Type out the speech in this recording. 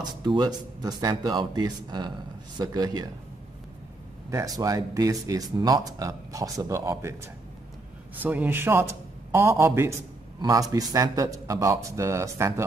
Towards the center of this circle here. That's why this is not a possible orbit. So in short, all orbits must be centered about the center.